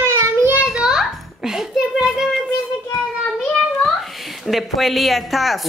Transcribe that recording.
Me da miedo. Este para que me piense que me da miedo. Después Lía está